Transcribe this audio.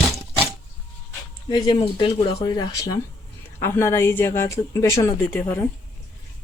এই যে মুগ ডাল গুঁড়া করে রাখলাম, আপনারা এই জায়গা বেসনও দিতে পারেন।